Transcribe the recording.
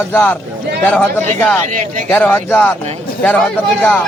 হাজার, 13,000 টাকা, 13,000, 13,000 টাকা।